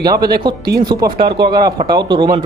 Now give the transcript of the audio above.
यहाँ पे देखो 3 सुपरस्टार को अगर आप हटाओ तो रोमन।